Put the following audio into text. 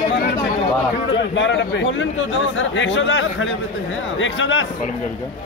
12 डब्बे। 110 110।